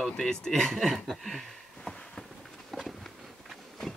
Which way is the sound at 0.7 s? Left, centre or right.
Centre.